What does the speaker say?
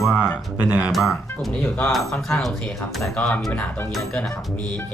ว่าเป็นยังไงบ้าง กลุ่มที่อยู่ก็ค่อนข้างโอเคครับ แต่ก็มีปัญหาตรง Erangel นะครับ มี